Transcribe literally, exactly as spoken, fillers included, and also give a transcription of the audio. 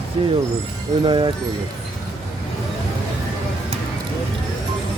Şey olur, ön ayak olur.